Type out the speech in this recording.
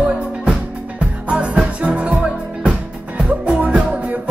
А за чертой увел его.